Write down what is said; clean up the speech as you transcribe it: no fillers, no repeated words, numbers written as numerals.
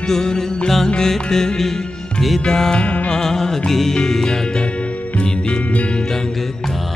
දොර ළඟට වී එදා වාගේ අදත් හිඳින් දඟ.